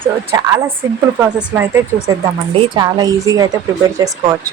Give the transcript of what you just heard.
So చాలా simple ప్రాసెస్లో అయితే చూసేద్దామండి. చాలా ఈజీగా అయితే ప్రిపేర్ చేసుకోవచ్చు.